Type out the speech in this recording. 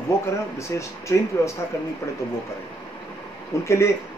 वो करें, विशेष ट्रेन की व्यवस्था करनी पड़े तो वो करें। उनके लिए।